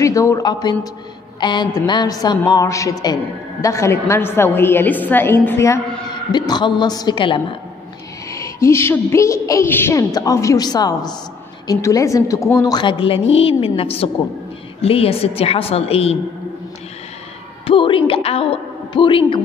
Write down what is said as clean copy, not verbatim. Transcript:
Door opened and Martha marched in. دخلت مارثا وهي لسه إنثيا بتخلص في كلامها. You should be ashamed of yourselves. انتوا لازم تكونوا خجلانين من نفسكم. ليه يا ستي، حصل إيه؟ Pouring.